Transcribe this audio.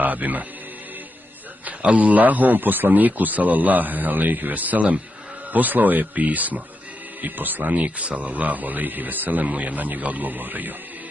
Ashabima. Allahovom poslaniku sallallahu alejhi ve sellem poslao je pismo i poslanik sallallahu alejhi ve sellem mu je na njega odgovorio.